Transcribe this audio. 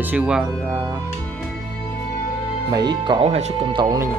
Silver Mỹ cổ hay xuất cầm tụ này.